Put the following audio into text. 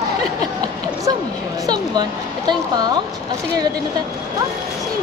Someone. Someone. Ito yung pouch. Ah, sige, ready na tayo. Ah, sino?